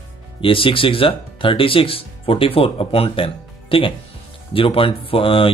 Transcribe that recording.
ये 6 6 जा 36, 44 अपॉन 10, ठीक है। 0.